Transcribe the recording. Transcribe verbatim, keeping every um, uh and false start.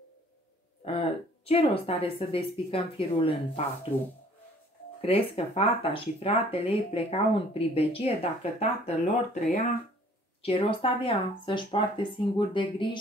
Ce rost are să despicăm firul în patru? Crezi că fata și fratele ei plecau în pribegie dacă tatăl lor trăia? Ce rost avea să-și poarte singur de grijă?